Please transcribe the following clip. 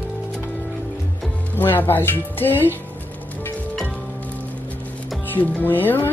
Mwen ap ajoute cube mwen an.